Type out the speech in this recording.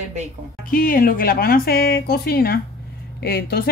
El bacon. Aquí en lo que la pana se cocina, entonces.